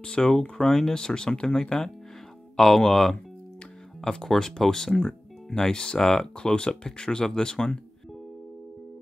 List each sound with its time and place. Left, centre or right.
0.0 s speech: left; by 0.9 s centre
0.9 s speech: centre